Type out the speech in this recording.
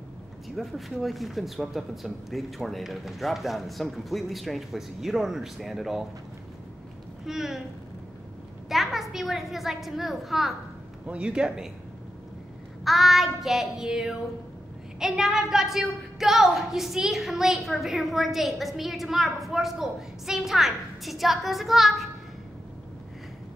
Do you ever feel like you've been swept up in some big tornado, then dropped down in some completely strange place that you don't understand at all? That must be what it feels like to move, huh? Well, you get me. I get you. And now I've got to go. You see, I'm late for a very important date. Let's meet here tomorrow before school. Same time. Tick-tock goes the clock.